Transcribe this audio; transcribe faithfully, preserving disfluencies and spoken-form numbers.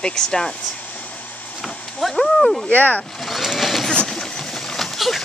Big stunts. What? Woo! Yeah.